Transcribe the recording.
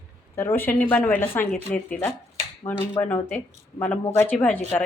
तर रोशननी बनवायला सांगितले तिला, म्हणून बनवते. मला मुगाची भाजी करायची.